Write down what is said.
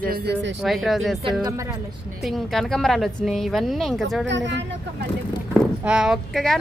White roses, pink కనకాంబరాలు వచ్చినాయి. ఇవన్నీ ఇంకా చూడండి. ఒక్కగా.